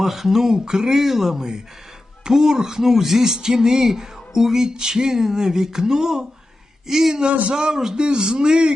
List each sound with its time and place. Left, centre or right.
0.0 s speech: centre